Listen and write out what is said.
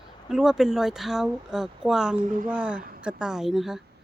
ไม่รู้ว่าเป็นรอยเท้ากวางหรือว่ากระต่ายนะคะ